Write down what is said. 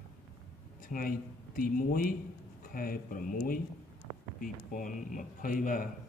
ថ្ងៃទី1ខែ6 2020បាទ។